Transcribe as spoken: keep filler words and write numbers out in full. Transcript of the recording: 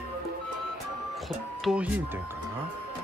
骨董品店かな。